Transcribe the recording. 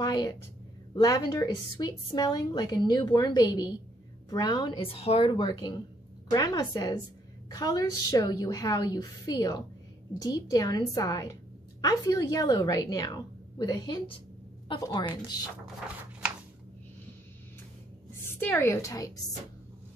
Quiet. Lavender is sweet smelling like a newborn baby. Brown is hard working. Grandma says, colors show you how you feel deep down inside. I feel yellow right now with a hint of orange. Stereotypes.